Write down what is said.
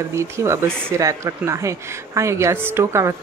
दी थी, अब बस रैक रखना है। हाँ, ये गैस स्टोव का।